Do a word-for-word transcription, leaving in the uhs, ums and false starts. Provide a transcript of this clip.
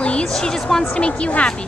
She just wants to make you happy.